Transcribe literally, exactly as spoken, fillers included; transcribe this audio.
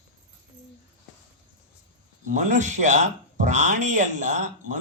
ಮನುಷ್ಯ ಪ್ರಾಣಿಯಲ್ಲ.